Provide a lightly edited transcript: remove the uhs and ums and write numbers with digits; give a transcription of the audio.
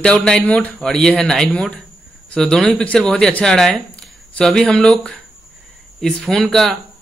Without night mode और ये है नाइट मोड। सो दोनों ही पिक्चर बहुत ही अच्छा आ रहा है। सो अभी हम लोग इस फोन का